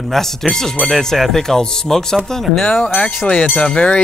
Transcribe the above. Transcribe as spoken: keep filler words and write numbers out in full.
In Massachusetts one day and say, I think I'll smoke something? Or? No, actually, it's a very